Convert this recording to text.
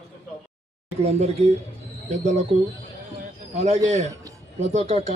నాయకులందరికీ, పెద్దలకు, అలాగే ప్రతి ఒక్క.